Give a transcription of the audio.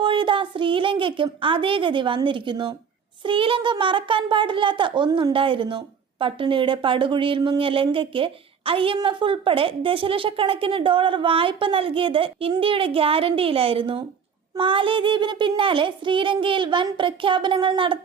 ഇപ്പോഴിതാ ശ്രീലങ്കയ്ക്കും അതേ ഗതി വന്നിരിക്കുന്നു. ശ്രീലങ്ക മറക്കാൻ പാടില്ലാത്ത ഒന്നുണ്ടായിരുന്നു. പട്ടിണിയുടെ പടുകുഴിയിൽ മുങ്ങിയ ലങ്കയ്ക്ക് IMF ഉൾപ്പെടെ ദശലക്ഷക്കണക്കിന് ഡോളർ വായ്പ നൽകിയത് ഇന്ത്യയുടെ ഗ്യാരണ്ടിയിലായിരുന്നു. മാലദ്വീപിന് പിന്നാലെ ശ്രീലങ്കയിൽ വൻ പ്രഖ്യാപനങ്ങൾ.